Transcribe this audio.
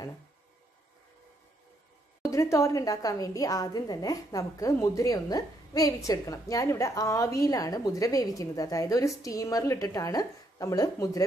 മുതിരത്തോരൻ ഉണ്ടാക്കാൻ വേണ്ടി ആദ്യം തന്നെ നമുക്ക് മുതിരയൊന്ന് വേവിച്ചെടുക്കണം. ഞാനിവിടെ ആവിയിലാണ് മുതിര വേവിക്കുന്നത്. അതായത് ഒരു സ്റ്റീമറിലിട്ടിട്ടാണ് നമ്മൾ മുതിര.